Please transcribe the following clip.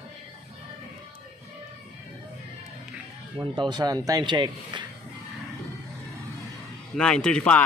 1,000. Time check. 9:35.